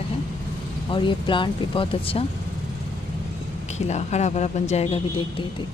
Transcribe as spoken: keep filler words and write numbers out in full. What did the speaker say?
है और ये प्लांट भी बहुत अच्छा खिला हरा भरा बन जाएगा अभी देखते ही देखते।